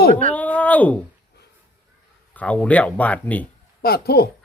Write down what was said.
โอ้ เข้าแล้วบาดนี่ ปาดโท